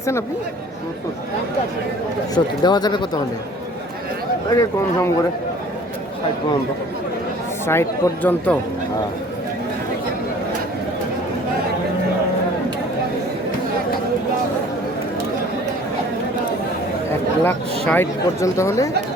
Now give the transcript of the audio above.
আপনি 70। দেওয়া যাবে কত হলে? এই কম সম করে 60 পর্যন্ত। 60 পর্যন্ত। হ্যাঁ। 1,60,000 পর্যন্ত হলে।